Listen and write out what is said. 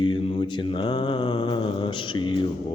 Наші.